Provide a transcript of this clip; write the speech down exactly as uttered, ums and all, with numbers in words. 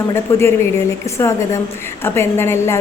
നമ്മുടെ പുതിയൊരു വീഡിയോയിലേക്ക് സ്വാഗതം. അപ്പോൾ എന്താണ്, എല്ലാവരും